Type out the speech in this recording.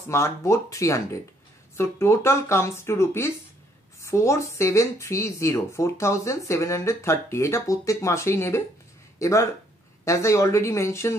Smart board 300. So total comes to rupees 4730, 4730. এটা প্রত্যেক মাসেই নেবে। এবার as I already mention.